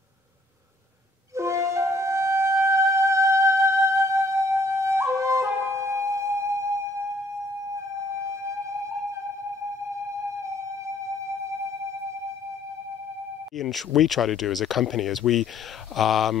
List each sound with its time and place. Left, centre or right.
1.3 s flute: right
13.6 s speech: centre